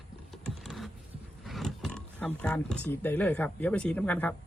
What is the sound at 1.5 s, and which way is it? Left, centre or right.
Speech, centre.